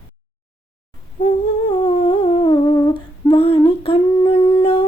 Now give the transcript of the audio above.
ఓ వాని కన్నుల్లో.